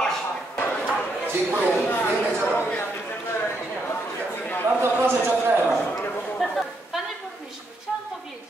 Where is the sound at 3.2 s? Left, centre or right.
Left.